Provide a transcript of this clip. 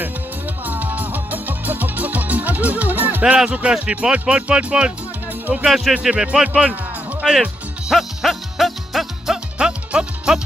Teraz ukáž ty, poď, poď, poď, poď. Ukáž, čo je v tebe, poď, poď. A ideš. Ha, ha, ha, ha, ha, ha, hop, hop.